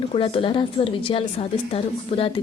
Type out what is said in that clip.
కూడా తులారాశి వారు విజయాలు సాధిస్తారు. బుధాదిత్య.